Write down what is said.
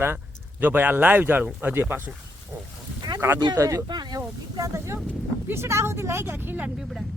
જો ભાઈ, આ લાઈવ ઝાડવું હજે પાછું કાદુ તો જો. પણ એવો બીબડા તો જો, પીસડા સુધી લઈ ગયા ખીલા ને બીબડા.